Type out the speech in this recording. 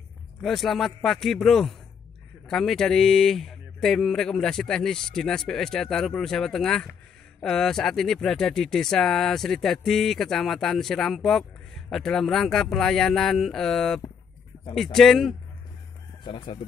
Selamat pagi, bro. Kami dari tim rekomendasi teknis Dinas PUSDA Taru Provinsi Jawa Tengah saat ini berada di Desa Sridadi, Kecamatan Sirampog, dalam rangka pelayanan izin salah satu.